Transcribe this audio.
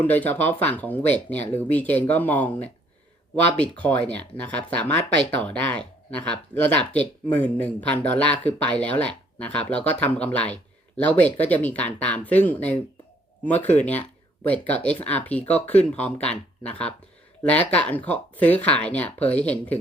โดยเฉพาะฝั่งของ VET เนี่ยหรือ VeChain ก็มองเนี่ย ว่า Bitcoin เนี่ยนะครับสามารถไปต่อได้นะครับ ระดับ 71,000 ดอลลาร์คือไปแล้วแหละนะครับ แล้วก็ทำกำไร แล้ว VET ก็จะมีการตามซึ่งใน เมื่อคืนเนี้ย VET กับ XRP ก็ขึ้นพร้อมกันนะครับ และการซื้อขายเนี่ยเผยเห็นถึง